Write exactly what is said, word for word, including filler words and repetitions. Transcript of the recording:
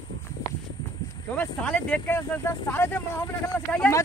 तो मैं साले देख के साले तेरे माँ ने करना सिखाई है।